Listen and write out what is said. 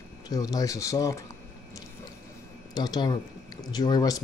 It was nice and soft. Now it's time to enjoy the rest of